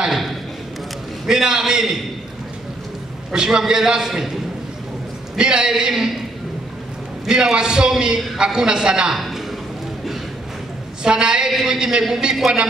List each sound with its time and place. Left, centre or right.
0.0 s a sound: centre
1.3 s a man's voice: centre
3.3 s a man's voice: centre
5.4 s a man's voice: centre
7.2 s a man's voice: centre
9.1 s a sound: centre
11.1 s a man's voice: centre